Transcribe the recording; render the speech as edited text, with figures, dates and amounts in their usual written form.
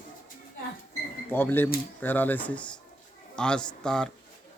Problem paralysis, আজ তার।